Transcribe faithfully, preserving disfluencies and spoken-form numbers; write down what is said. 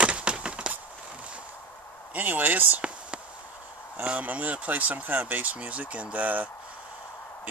Anyways, um, I'm gonna play some kind of bass music, and uh,